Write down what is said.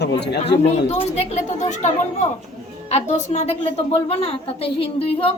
বলছেন এত আমি দোষ দেখলে তো দোষটা বলবো, আর দোষ না দেখলে তো বলবো না। তাতে হিন্দুই হোক।